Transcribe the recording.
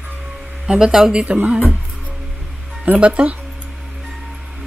Ano ba tawag dito, mahal? Ano ba to?